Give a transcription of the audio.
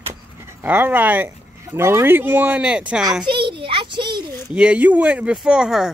All right. Norique won that time. I cheated. Yeah, you went before her.